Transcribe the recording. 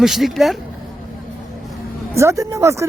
Müşrikler zaten namaz.